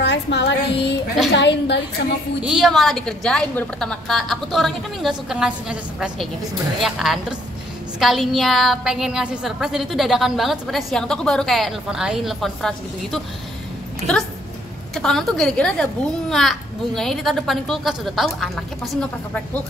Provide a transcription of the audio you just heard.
Surprise malah dikerjain balik sama Fuji. Iya, malah dikerjain baru pertama kali. Aku tuh orangnya kan nggak suka ngasih-ngasih surprise kayak gitu sebenarnya kan. Terus sekalinya pengen ngasih surprise, jadi itu dadakan banget sebenarnya. Siang tuh aku baru kayak nelfon Ain, nelfon Frans gitu-gitu. Terus ketahuan tuh gara-gara ada bunga, bunganya ditaruh depan kulkas, udah tahu anaknya pasti ngoprek-ngoprek kulkas.